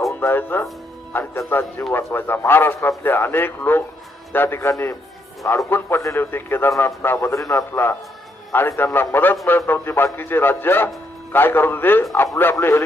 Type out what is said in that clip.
धावून जायचं आणि त्याचा जीव वाचवायचा. महाराष्ट्रातले अनेक लोक त्या ठिकाणी अडकून पडलेले होते केदारनाथला, बद्रीनाथला, आणि त्यांना मदत मिळत नव्हती. बाकीचे राज्य काय करत होते? आपले आपले.